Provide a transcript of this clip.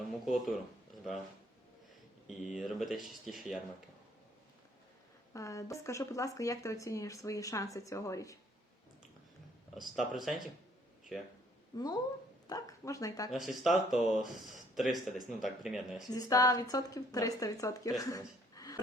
Макулатуру збирати і робити частіше ярмарки. Скажи, будь ласка, як ти оцінюєш свої шанси цьогоріч? 100% чи як? Ну, так, можна і так. Ну, якщо 100, то 300 десь, ну так, примерно, якщо Зі 100% 300%. 300 десь.